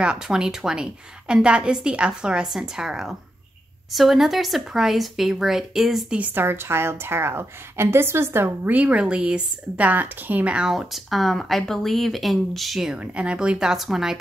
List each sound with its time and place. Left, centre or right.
0.0 s speech: centre
6.1 s a woman's voice: right
8.7 s speech: centre